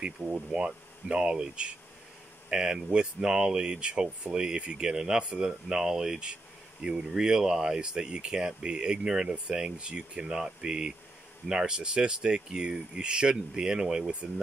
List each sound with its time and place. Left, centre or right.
0.0 s speech: centre